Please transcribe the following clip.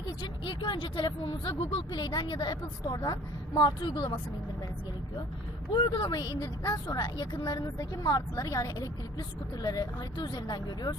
İçin ilk önce telefonunuza Google Play'den ya da Apple Store'dan Martı uygulamasını indirmeniz gerekiyor. Bu uygulamayı indirdikten sonra yakınlarınızdaki martıları, yani elektrikli skuterları harita üzerinden görüyorsunuz.